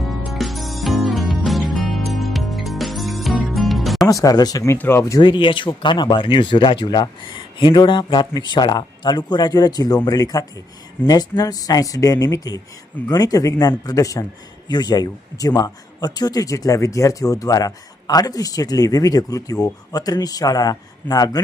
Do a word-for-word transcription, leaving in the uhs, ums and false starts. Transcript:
નમસ્કાર દર્શક મિત્રો, આપ જોઈ રહ્યા છો કાનાબાર ન્યૂઝ રાજુલા. હિંડોળા પ્રાથમિક શાળા, તાલુકો રાજુલા, જિલ્લો અમરેલી ખાતે national science day નિમિત્તે ગણિત વિજ્ઞાન પ્રદર્શન યોજાયું, જેમાં અઠ્યોતેર જેટલા વિદ્યાર્થીઓ દ્વારા આડત્રીસ જેટલી વિવિધ કૃતિઓ અત્રેની શાળાના ગણિત.